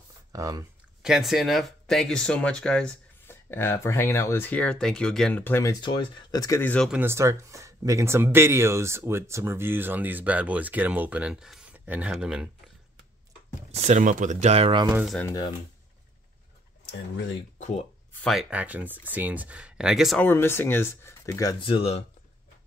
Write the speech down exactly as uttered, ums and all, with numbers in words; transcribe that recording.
Um, can't say enough. Thank you so much, guys, uh, for hanging out with us here. Thank you again to Playmates Toys. Let's get these open and start making some videos with some reviews on these bad boys. Get them open and, and have them in. Set them up with the dioramas and, um, and really cool fight action scenes. And I guess all we're missing is the Godzilla.